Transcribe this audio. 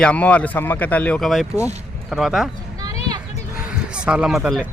ఈ అమ్మవార్లు సమ్మక్క తల్లి ఒకవైపు, తర్వాత సారలమ్మ తల్లి.